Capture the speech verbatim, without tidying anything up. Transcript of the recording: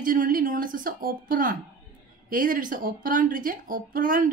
Region only known as a operon. Either it's a operon region, operon.